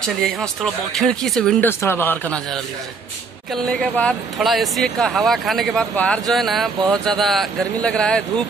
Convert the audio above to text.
चलिए यहाँ से थोड़ा खिड़की से विंडो से थोड़ा बाहर का नज़ारा लीजिए। निकलने के बाद थोड़ा एसी का हवा खाने के बाद बाहर जो है ना बहुत ज़्यादा गर्मी लग रहा है, धूप।